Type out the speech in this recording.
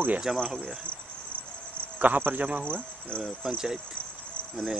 गया? जमा हो गया है। कहाँ पर जमा हुआ? पंचायत मैंने।